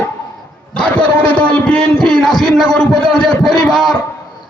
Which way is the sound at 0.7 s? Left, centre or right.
Centre.